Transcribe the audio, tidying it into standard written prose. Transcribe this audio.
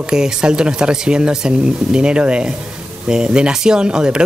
Que Salto no está recibiendo es el dinero de nación o de provincia.